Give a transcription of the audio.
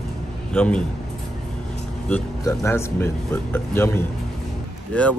Yummy. That's mint, but yummy. Yeah.